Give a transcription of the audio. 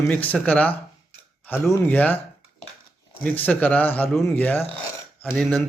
Mix करा, हलवून घ्या, मिक्स करा, हलवून घ्या आणि नंतर.